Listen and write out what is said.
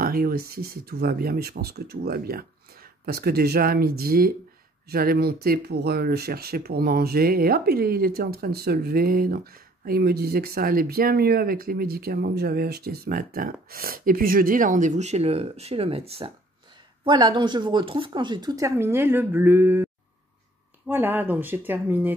Mari aussi, si tout va bien, mais je pense que tout va bien. Parce que déjà à midi, j'allais monter pour le chercher pour manger. Et hop, il était en train de se lever. Donc, il me disait que ça allait bien mieux avec les médicaments que j'avais achetés ce matin. Et puis jeudi, il a rendez-vous chez le médecin. Voilà, donc je vous retrouve quand j'ai tout terminé le bleu. Voilà, donc j'ai terminé.